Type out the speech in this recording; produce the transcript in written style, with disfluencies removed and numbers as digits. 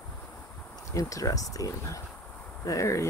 Interesting. Very